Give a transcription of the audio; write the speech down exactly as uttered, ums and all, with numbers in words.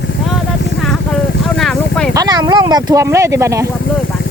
เออตอนที่หาก็เอาน้ำลงไป เอาน้ำลงแบบท่วมเลยติบัดเนี่ย รวมเลยบัด